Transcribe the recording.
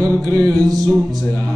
Greve sunce.